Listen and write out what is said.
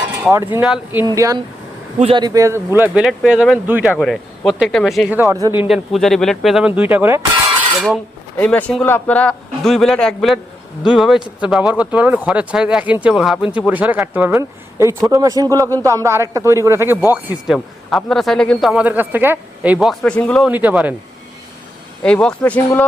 Original Indian পূজারি belt পেয়ে যাবেন দুইটা করে। প্রত্যেকটা মেশিনের সাথে অরিজিনাল ইন্ডিয়ান পূজারি বেলেট পেয়ে যাবেন দুইটা করে। এবং এই মেশিনগুলো আপনারা দুই বেলেট এক বেলেট দুইভাবে ব্যবহার করতে পারবেন। খড়ের সাইজ 1 ইঞ্চি এবং হাফ ইঞ্চি পরিসরে কাটতে পারবেন। এই ছোটো মেশিনগুলো কিন্তু আমরা আরেকটা তৈরি করে থাকি বক্স সিস্টেম। আপনারা চাইলে কিন্তু আমাদের কাছ থেকে এই বক্স মেশিনগুলোও নিতে পারেন। এই বক্স মেশিনগুলো।